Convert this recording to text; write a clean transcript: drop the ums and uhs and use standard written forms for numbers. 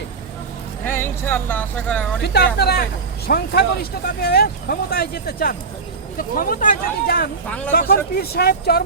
হ্যাঁ, ইনশাআল্লাহ, আশা করি। কিন্তু আপনারা সংখ্যাগরিষ্ঠতা পেয়ে ক্ষমতায় যেতে চান, তো ক্ষমতায় যদি যান তখন পীর সাহেব।